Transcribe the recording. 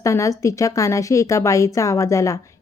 असतानाच तिच्या कानाशी एका बाईचा आवाज आला.